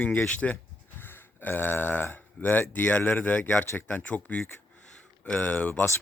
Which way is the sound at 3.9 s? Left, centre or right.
Centre.